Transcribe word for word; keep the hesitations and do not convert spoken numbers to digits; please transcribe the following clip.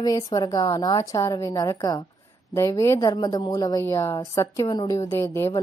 ಸ್ವರ್ಗ, ಅನಾಚಾರವೇ ನರಕ, ದಯವೇ ಧರ್ಮದ ಮೂಲವಯ್ಯ, ಸತ್ಯವ ನುಡಿಯುವುದೇ ದೇವ.